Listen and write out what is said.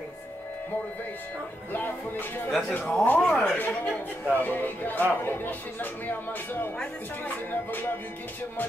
Motivation. That's just hard. Nah, but I have a whole bunch of stuff. Why is it so like that?